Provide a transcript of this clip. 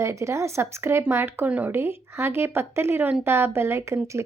ಇದ್ದೀರಾ, ಸಬ್ಸ್ಕ್ರೈಬ್ ಮಾಡ್ಕೊಂಡು ನೋಡಿ. ಹಾಗೆ ಪಕ್ಕದಲ್ಲಿರುವಂಥ bell icon click.